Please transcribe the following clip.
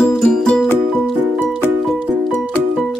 (no speech)